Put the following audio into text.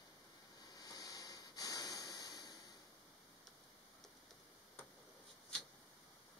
(no speech)